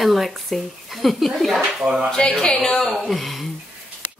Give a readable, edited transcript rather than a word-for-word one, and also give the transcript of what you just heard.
And Lexi. Yeah. Oh, no, JK, no.